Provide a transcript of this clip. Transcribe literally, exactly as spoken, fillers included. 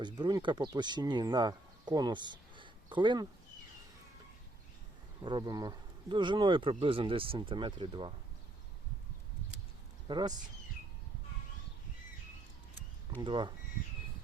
Ось брунька по площині на конус клин. Робимо довжиною приблизно десь сантиметрів два. Раз. Два.